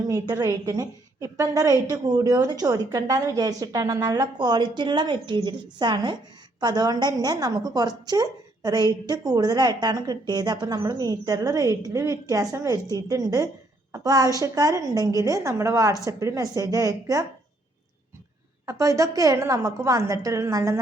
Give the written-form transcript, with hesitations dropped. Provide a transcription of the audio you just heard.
Metre റേറ്റിന്. ഇപ്പം എന്താ റേറ്റ് കൂടിയോ എന്ന് ചോദിക്കണ്ടെന്ന് വിചാരിച്ചിട്ടാണ്. നല്ല ക്വാളിറ്റി ഉള്ള മെറ്റീരിയൽസാണ്. അപ്പം അതുകൊണ്ട് തന്നെ നമുക്ക് കുറച്ച് റേറ്റ് കൂടുതലായിട്ടാണ് കിട്ടിയത്. അപ്പോൾ നമ്മൾ മീറ്ററിൽ റേറ്റിൽ വ്യത്യാസം വരുത്തിയിട്ടുണ്ട്. അപ്പോൾ ആവശ്യക്കാരുണ്ടെങ്കിൽ നമ്മുടെ വാട്സപ്പിൽ മെസ്സേജ് അയക്കുക. അപ്പോൾ ഇതൊക്കെയാണ് നമുക്ക് വന്നിട്ടുള്ള നല്ല.